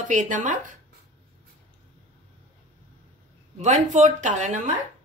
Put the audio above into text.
सफेद नमक, 1/4 काला नमक।